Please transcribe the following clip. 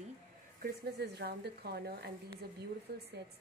Christmas is round the corner and these are beautiful sets.